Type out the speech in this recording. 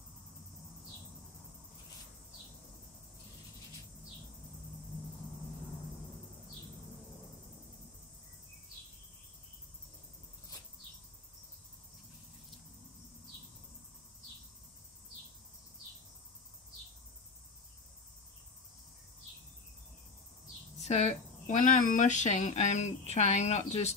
So when I'm mushing, I'm trying not just